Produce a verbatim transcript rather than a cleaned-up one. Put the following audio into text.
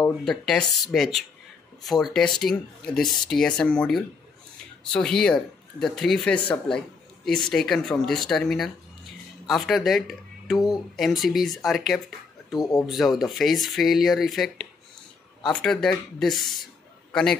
The test batch for testing this T S M module. So here the three phase supply is taken from this terminal. After that, two M C Bs are kept to observe the phase failure effect. After that, this connect.